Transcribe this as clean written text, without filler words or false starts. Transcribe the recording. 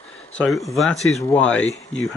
So that is why you